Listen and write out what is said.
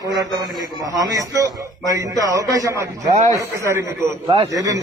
పోరాడతామని మీకు హామీ ఇస్తూ మరి ఇంత అవకాశం మాకు ఇచ్చిన మరొకసారి మీకు జై భీమ్.